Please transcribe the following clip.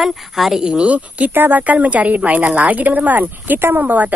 Hari ini kita bakal mencari mainan lagi teman-teman. Kita membawa